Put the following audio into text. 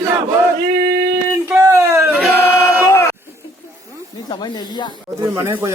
Inqilab!